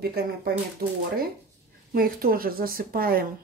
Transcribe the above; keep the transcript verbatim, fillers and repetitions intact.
Кубиками помидоры. Мы их тоже засыпаем.